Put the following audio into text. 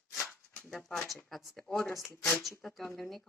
Dapače, kad ste odrasli pa ju čitate, onda ju nekako